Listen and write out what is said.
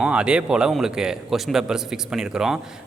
அதே போல் உங்களுக்கு question papers fix பண்ணியிருக்கிறோம்.